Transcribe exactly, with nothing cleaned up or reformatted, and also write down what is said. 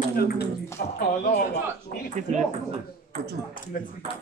Six minutes to six. To two.